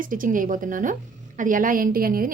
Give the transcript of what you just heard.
Stitching చేయబోతున్నాను. అది ఎలా ఏంటి అనేది.